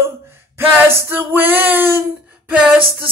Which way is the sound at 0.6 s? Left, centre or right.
Right.